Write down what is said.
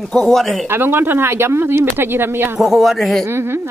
Koko waɗete. Aɓe gon tan ha jamma, so yimɓe taƴi tan mi yaha. Koko waɗete.